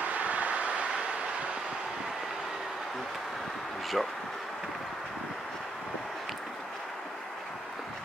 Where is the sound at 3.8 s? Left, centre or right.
Centre.